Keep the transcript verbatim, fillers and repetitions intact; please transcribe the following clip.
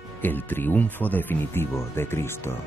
El triunfo definitivo de Cristo.